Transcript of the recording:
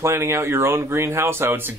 Planning out your own greenhouse, I would suggest